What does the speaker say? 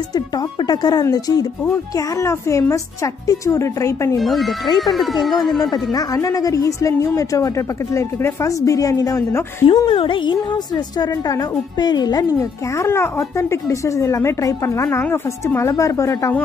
Top டக்கராக இருந்துச்சு. இது போக கேரளா ஃபேமஸ் சட்டிச்சோறு ட்ரை பண்ணியிருந்தோம். இதை ட்ரை பண்ணுறதுக்கு எங்கே வந்திருந்தோம் பார்த்தீங்கன்னா அண்ணா நகர் ஈஸ்டில் new metro water பக்கத்தில் இருக்கக்கூடிய ஃபர்ஸ்ட் பிரியாணி தான் வந்திருந்தோம். இவங்களோட இன்ஹவுஸ் ரெஸ்டாரண்ட்டான உப்பேரியில் நீங்கள் கேரளா ஆத்தென்டிக் டிஷ்ஷஸ் எல்லாமே ட்ரை பண்ணலாம். நாங்கள் ஃபஸ்ட்டு மலபார் பரோட்டாவும்